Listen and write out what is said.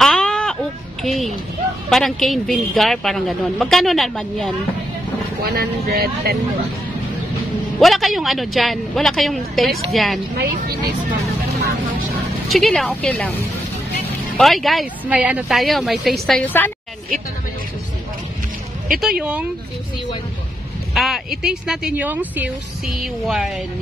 Ah, okay. Parang cane vinegar, parang ganun. Magkano naman yan? 110 ma'am. Wala kayong ano dyan. Wala kayong taste dyan. May finish, ma'am. Maanghang siya. Sige lang, okay lang. Oy guys, may ano tayo, may taste tayo. Saan? Ito naman yung susi. Ito yung, CC1 po. I-taste natin yung CC1.